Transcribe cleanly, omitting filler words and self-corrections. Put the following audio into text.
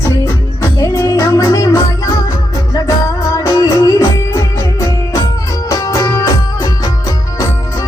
છે, એણે અમને માયા લગાડી રે.